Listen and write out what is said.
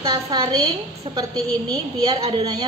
Kita saring seperti ini biar adonannya